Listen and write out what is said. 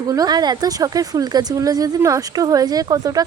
আর এত শখের ফুল গাছগুলো যদি নষ্ট হয়ে যায় কতটা।